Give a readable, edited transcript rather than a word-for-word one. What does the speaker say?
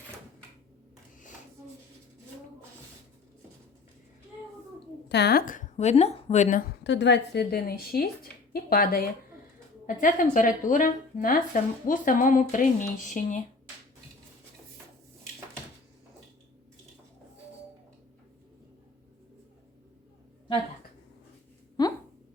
Так, видно? Видно. Тут 21,6 і падає. А ця температура у самому приміщенні. Отак. М?